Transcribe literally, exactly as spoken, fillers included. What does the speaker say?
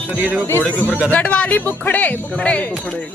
ये देखो घोड़े के ऊपर गधा। गढ़वाली बुखड़े बुखड़े।